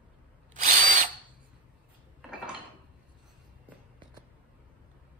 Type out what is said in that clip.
(no speech)